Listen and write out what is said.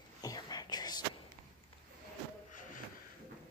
Air mattress.